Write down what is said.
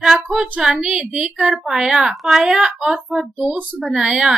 लाखों जाने देकर पाया, पाया और फरदौस बनाया।